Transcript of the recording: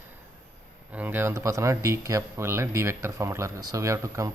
இங்கே வந்து பார்த்தோன்னா டி கேப் இல்லை, டி வெக்டர் ஃபார்மெட்டில் இருக்குது. So we have to.